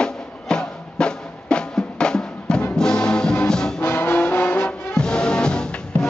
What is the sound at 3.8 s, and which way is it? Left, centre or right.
Music, left.